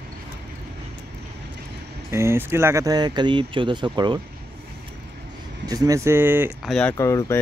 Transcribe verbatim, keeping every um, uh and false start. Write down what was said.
इसकी लागत है करीब चौदह सौ करोड़, जिसमें से हज़ार करोड़ रुपए।